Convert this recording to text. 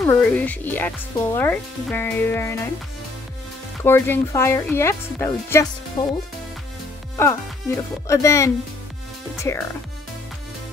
Rouge EX Full Art. Very, very nice. Gouging Fire EX that we just pulled. Ah, oh, beautiful. And then the Terra.